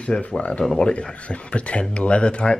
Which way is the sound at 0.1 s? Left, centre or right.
Left.